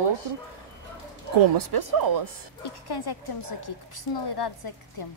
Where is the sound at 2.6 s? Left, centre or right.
Left.